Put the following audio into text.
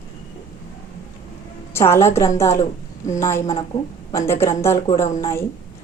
చాలా గ్రంథాలు ఉన్నాయి మనకు, 100 గ్రంథాలు కూడా ఉన్నాయి.